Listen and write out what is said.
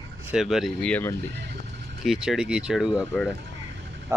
से भरी हुई है मंडी, कीचड़ ही कीचड़ हुआ पड़ा है।